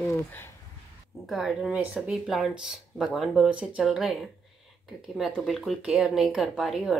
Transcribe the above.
Garden में सभी plants भगवान भरोसे चल रहे हैं, क्योंकि मैं तो बिल्कुल केयर नहीं कर पा रही। और